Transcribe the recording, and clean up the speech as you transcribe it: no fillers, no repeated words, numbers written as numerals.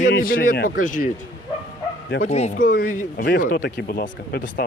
Воєнний білет покажіть. Хоч Якого? Військовий. Ви хто такі, будь ласка? Предоставте.